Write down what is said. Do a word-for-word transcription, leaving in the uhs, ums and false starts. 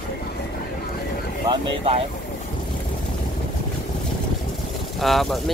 Bạn mê tay. À, bạn.